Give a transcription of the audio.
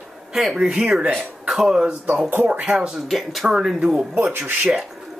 Happy to hear that, 'cause the whole courthouse is getting turned into a butcher shop.